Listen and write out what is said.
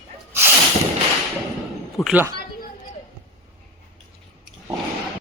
कुठला?